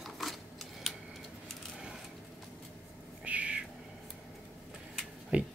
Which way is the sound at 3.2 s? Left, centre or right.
Right.